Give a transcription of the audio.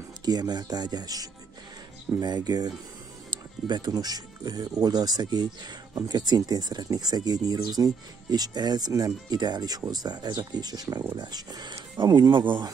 Kiemelt ágyás, meg betonos oldalszegély, amiket szintén szeretnék szegélynyírózni, és ez nem ideális hozzá, ez a késes megoldás. Amúgy maga